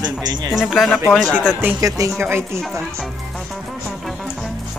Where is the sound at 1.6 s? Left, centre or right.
Right.